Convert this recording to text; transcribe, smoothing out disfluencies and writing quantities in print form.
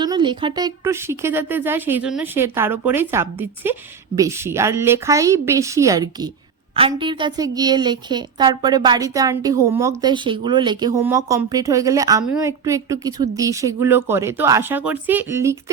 জন্য লেখাটা একটু শিখে যাতে যায়, সেই জন্য সে তার উপরেই চাপ দিচ্ছি বেশি, আর লেখাই বেশি আর কি। আন্টির কাছে গিয়ে লেখে, তারপরে বাড়িতে আন্টি হোমওয়ার্ক দেয় সেগুলো লেখে। হোমওয়ার্ক কমপ্লিট হয়ে গেলে আমিও একটু একটু কিছু দিই, সেগুলো করে। তো আশা করছি লিখতে।